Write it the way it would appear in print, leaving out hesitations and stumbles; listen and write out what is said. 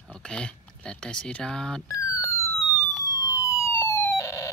Okay, let's test it out.